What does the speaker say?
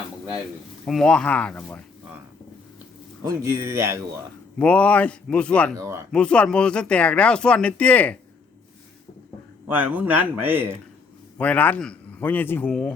บักได้เลย หมอห้าน่ะบ่ มึงสิแตกบ่ บ่ บ่ส่วน บ่ส่วน บ่สแตกแล้ว ส่วนนี่ติ ว่ามึงนั้นไป ข่อยลั่น พ่อใหญ่สิหู